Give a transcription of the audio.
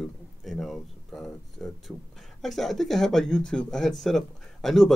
You know, to actually, I think I had my YouTube. I had set up. I knew about.